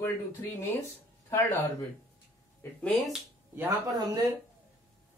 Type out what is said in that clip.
Equal to 3 means third orbit. It means यहां पर हमने।